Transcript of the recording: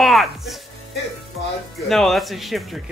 Mods. Mod's good. No, that's a shifter.